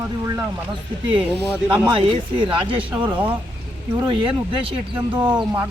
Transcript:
ಉಳ್ಳ ಮನಸ್ಥಿತಿ ನಮ್ಮ AC Rajesh ಅವರು, ಇವರು ಏನು ಉದ್ದೇಶ ಇಟ್ಕೊಂಡು.